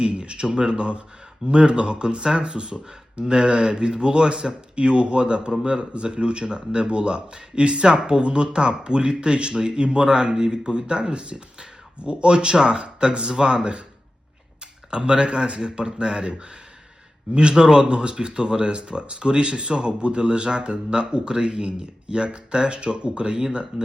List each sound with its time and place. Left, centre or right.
0.0 s speech: right
7.9 s speech: right
14.8 s speech: right
17.3 s speech: right